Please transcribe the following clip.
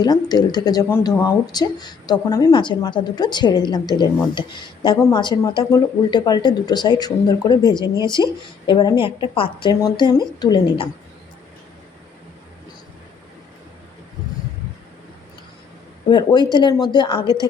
দিলাম। তেল থেকে যখন ধোঁয়া উঠছে তখন আমি মাছের মাথা দুটো ছেড়ে দিলাম তেলের মধ্যে। দেখো মাছের মাথাগুলো উল্টে পাল্টে দুটো সাইড সুন্দর করে ভেজে নিয়েছি। এবার আমি একটা পাত্রের মধ্যে আমি তুলে নিলাম। এবার ওই তেলের মধ্যে আগে থেকে।